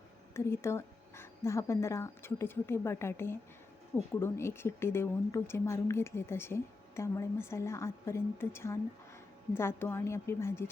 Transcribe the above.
तर इथं 10-15 छोटे छोटे बटाटे उकडून एक शिट्टी देऊन टोचे मारून घेतले तसे, त्यामुळे मसाला आतपर्यंत छान जातो आणि आपली भाजी.